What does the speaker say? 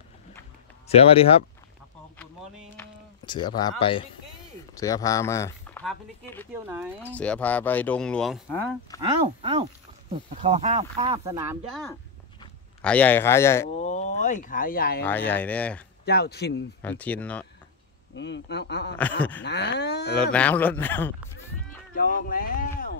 เสือสวัสดีครับ ครับผม Good morning เสือพาไป เสือพามา พาพี่นิกกี้ไปเที่ยวไหน เสือพาไปดงหลวง ฮะเอ้าเอ้าเขาห้ามข้ามสนามหญ้า ขาใหญ่ขาใหญ่ โอ้ยขาใหญ่ ขาใหญ่เนี่ย เจ้าถิ่น อาทินเนาะ เอาเอาเอาเอานะ รถน้ำรถน้ จองแล้ว